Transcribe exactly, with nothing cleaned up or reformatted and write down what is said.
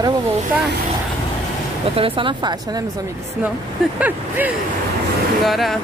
Agora eu vou voltar. Vou atravessar na faixa, né, meus amigos? Senão... Agora.